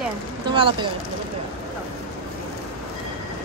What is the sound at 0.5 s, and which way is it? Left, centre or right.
Speech, centre.